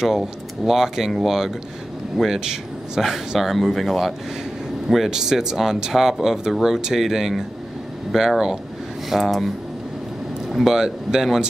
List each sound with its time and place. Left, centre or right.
0.0 s speech: centre
9.1 s speech: centre
10.5 s speech: centre